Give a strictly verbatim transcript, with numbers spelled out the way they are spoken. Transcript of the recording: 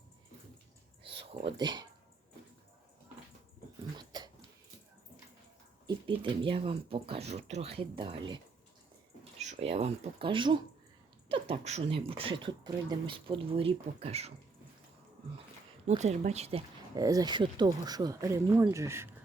Сходи. От. І підемо, я вам покажу трохи далі. Що я вам покажу? Та так, що-небудь ще тут пройдемось по дворі, покажу. Ну, це ж, бачите, е, за що того, що ремонт же ж.